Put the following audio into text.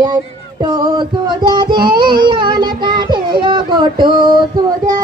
टूसू जे जियोन काठियो गो टूसू जे।